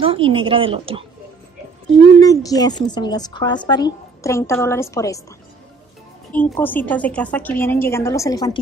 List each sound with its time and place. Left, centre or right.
0.0 s speech: right
2.1 s a woman's voice: centre
6.3 s a woman's voice: centre